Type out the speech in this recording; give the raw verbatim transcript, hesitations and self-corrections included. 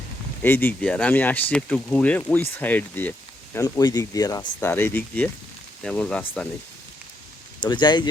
এই দিক দিয়ে। আর আমি আসছি একটু ঘুরে ওই সাইড দিয়ে, কারণ ওই দিক দিয়ে রাস্তা, আর এই দিক দিয়ে তেমন রাস্তা নেই। তবে যাই।